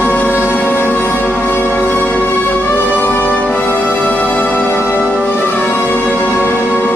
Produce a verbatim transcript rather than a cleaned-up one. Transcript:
(no speech)